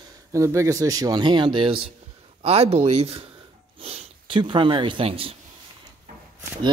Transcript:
And the biggest issue on hand is, I believe, two primary things.